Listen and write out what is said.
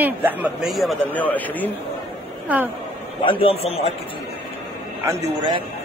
لحمه ب 100 بدل 120. وعندي بقى مصنعات كتير، عندي وراك.